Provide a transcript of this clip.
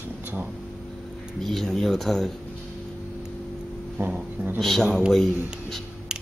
操！你想要他哦，夏威。